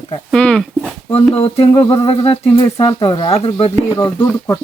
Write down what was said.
ಒಂದು ತಿಂಗಳು ಬರ್ದಾಗ ತಿಂಗಳಿಗೆ ಸಾಲ್ತಾವ್ರಿ. ಅದ್ರ ಬದ್ಲಿ ಇರೋ ದುಡ್ಡು.